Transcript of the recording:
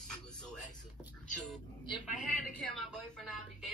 If I had to kill my boyfriend, I'd be dead.